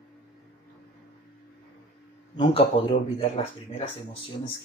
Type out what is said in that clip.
Nunca podré olvidar las primeras emociones.